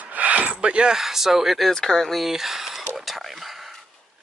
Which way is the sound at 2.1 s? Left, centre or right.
Centre.